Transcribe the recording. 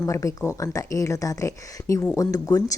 ಬರಬೇಕು ಅಂತ ಹೇಳೋದಾದರೆ ನೀವು ಒಂದು ಗೊಂಚ.